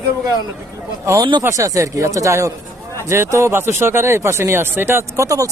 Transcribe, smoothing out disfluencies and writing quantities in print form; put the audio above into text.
অন্য পাশে আছে আর কি। আচ্ছা যাই হোক, যেহেতু বাছুর সহকারে এই পাশে নিয়ে আসছে। এটা কত বলছে?